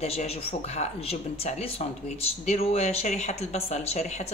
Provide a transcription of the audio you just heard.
الدجاج وفوقها الجبن تاع les sandwichs. ديروا شريحة البصل، شريحة.